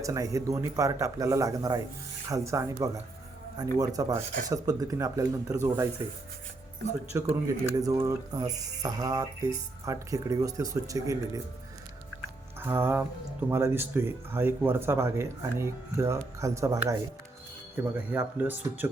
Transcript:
नाही, हे दोन्ही पार्ट आपल्याला लागणार आहे, खालचा आणि बघा आणि वरचा पार्ट. अशाच पद्धतीने आपल्याला नंतर जोडायचं आहे. स्वच्छ करून घेतलेले जवळ 6 ते 8 खेकडे व्यवस्थित स्वच्छ केलेले आहेत. हा तुम्हाला दिसतोय, हा एक वरचा भाग आहे आणि एक खालचा भाग आहे. हे बघा, हे आपलं स्वच्छ.